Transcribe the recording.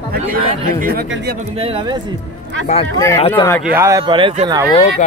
Aquí iba aquel día para cumpleaños de la Bessie. Hasta en la quijada parece, en la boca.